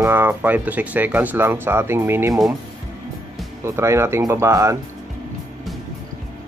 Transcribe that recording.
Mga 5 to 6 seconds lang sa ating minimum. So try nating babaan.